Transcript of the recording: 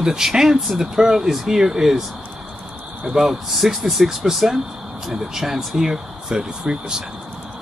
The chance that the pearl is here is about 66%, and the chance here 33%.